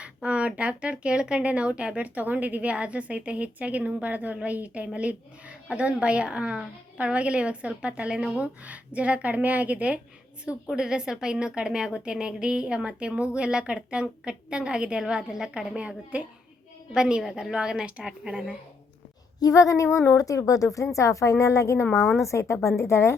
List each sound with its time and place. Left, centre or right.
0.0 s a woman's voice: centre
19.4 s a woman's voice: left
21.8 s a woman's voice: centre
22.3 s a woman's voice: left